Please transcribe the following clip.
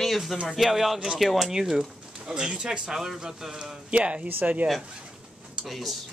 Any of them are. Yeah, we all just get one Yoo-hoo. Okay. Did you text Tyler about the? Yeah, he said yeah. Yeah. He's.